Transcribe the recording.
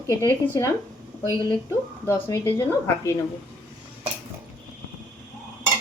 কেটে রেখেছিলাম, ওইগুলো একটু 10 মিনিটের জন্য ভাপিয়ে নেব।